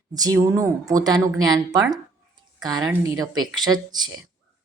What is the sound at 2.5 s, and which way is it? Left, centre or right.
A woman's voice, centre.